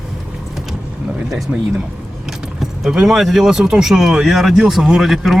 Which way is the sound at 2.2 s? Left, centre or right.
Centre.